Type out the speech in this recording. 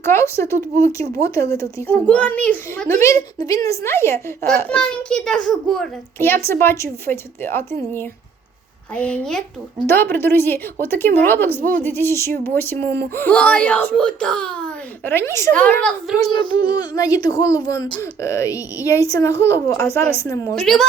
Кауси, тут були кілботи, але тут їх немає. Ого, Миш, смотри. Ну він не знає. Тут маленький даже город. Я це бачив, Федь, а ти ні. А я не тут. Добре, друзі, отаким Roblox був у 2008 А я мутант. Раніше можна було надіти голову, яйця на голову, а зараз не можна.